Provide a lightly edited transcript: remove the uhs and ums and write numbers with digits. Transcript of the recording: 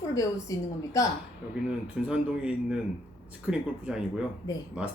골프를 배울 수 있는 겁니까? 여기는 둔산동에 있는 스크린 골프장이고요. 네.